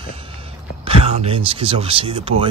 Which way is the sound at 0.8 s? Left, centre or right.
Right.